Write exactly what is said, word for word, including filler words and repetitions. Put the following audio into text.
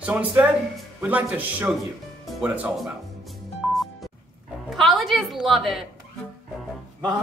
So instead, we'd like to show you what it's all about. Colleges love it. Mom.